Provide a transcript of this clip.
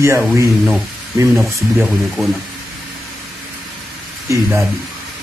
Wino, mimi nakusubiria kwenye kona hii dabi.